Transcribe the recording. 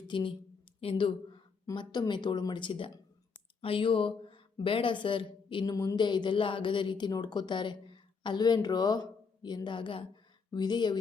ಇರ್ತೀನಿ ಎಂದು ಮತ್ತೊಮ್ಮೆ ತೋಳು ಮಡಚಿದ. ಅಯ್ಯೋ ಬೇಡ ಸರ್, ಇನ್ನು ಮುಂದೆ ಇದೆಲ್ಲ ಆಗದ ರೀತಿ ನೋಡ್ಕೋತಾರೆ ಅಲ್ವೇನ್ರೋ ಎಂದಾಗ ವಿಧೇಯ.